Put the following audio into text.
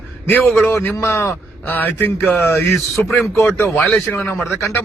ನೀವುಗಳು ನಿಮ್ಮ I think ಈ supreme court violation ಗಳನ್ನ ಮಾಡಿದ್ರೆ ಕಂಟೆಂಪ್ಟ್.